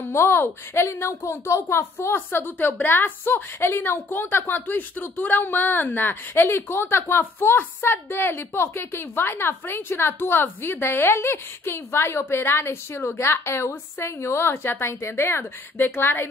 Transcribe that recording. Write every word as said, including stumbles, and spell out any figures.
Chamou, ele não contou com a força do teu braço, ele não conta com a tua estrutura humana, ele conta com a força dele, porque quem vai na frente na tua vida é ele, quem vai operar neste lugar é o Senhor. Já tá entendendo? Declara aí.